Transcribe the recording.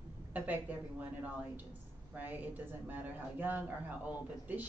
affect everyone at all ages, right? It doesn't matter how young or how old, but this